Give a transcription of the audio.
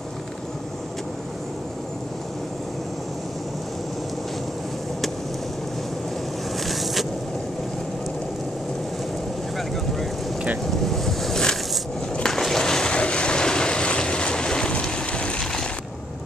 You're about to go on the road. Okay.